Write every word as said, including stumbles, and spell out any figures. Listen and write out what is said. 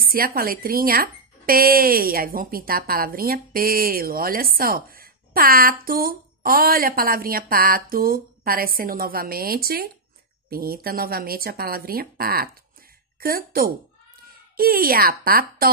Inicia com a letrinha P. Aí vão pintar a palavrinha pelo, olha só. Pato, olha a palavrinha pato aparecendo novamente. Pinta novamente a palavrinha pato. Cantou. E a patota.